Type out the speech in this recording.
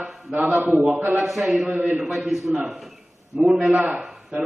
దాదాపు 1,20,000 రూపాయలు తీసుకున్నారు. 3 నెలల.